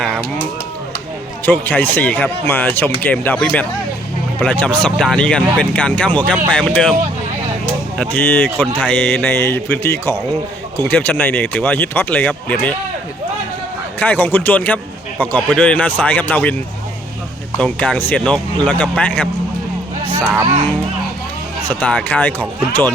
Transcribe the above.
าม โชคชัย 4 ครับ มาชมเกมดาร์บี้แมตช์ ประจำสัปดาห์นี้กันเป็นการข้ามหัวข้ามแปรเหมือนเดิม ที่คนไทยในพื้นที่ของกรุงเทพชั้นในเนี่ยถือว่าฮิตฮอตเลยครับเหรียญนี้ ค่ายของคุณโจนครับ ประกอบไปด้วยหน้าซ้ายครับนาวิน ตรงกลางเสียนกแล้วก็แปะครับ สาม สตาร์ค่ายของคุณโจน